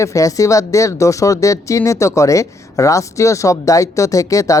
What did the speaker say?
ফ্যাসিবাদদের দোসরদের চিহ্নিত করে রাষ্ট্রীয় সব দায়িত্ব থেকে।